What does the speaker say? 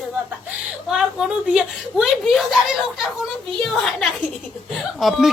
কথা। আর কোনো বিয়ে, ওই বিয়ে জানি লোকটার কোনো বিয়ে হয় নাকি? আপনি।